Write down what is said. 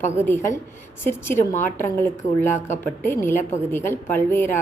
பகுதிகள் சிற்சிறு மாற்றங்களுக்கு உள்ளாக்கப்பட்டு நிலப்பகுதிகள் பல்வேறாக.